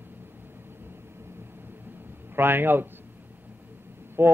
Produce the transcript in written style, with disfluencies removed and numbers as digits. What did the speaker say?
Crying out.